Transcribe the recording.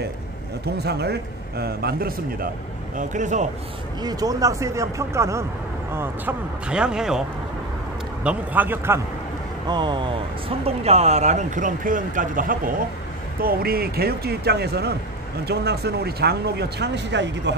동상을 만들었습니다. 그래서 이 존 낙스에 대한 평가는 참 다양해요. 너무 과격한 선동자라는 그런 표현까지도 하고, 또 우리 개혁주의 입장에서는 존 낙스는 우리 장로교 창시자이기도.